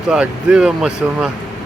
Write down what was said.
Так, дивимося на.